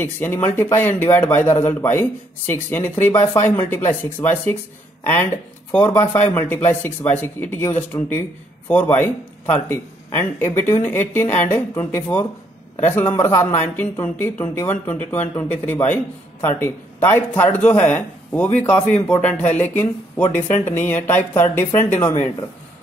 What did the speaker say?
6, यानी multiply and divide by the result by 6, यानी 3 by 5 multiply 6 by 6 and 4 by 5 multiply 6 by 6, it gives us 24 by 30. And between 18 and 24 rational numbers are 19, 20, 21, 22 and 23 by 30. Type third जो है वो भी काफी important है, लेकिन वो different नहीं है। Type third different denominator.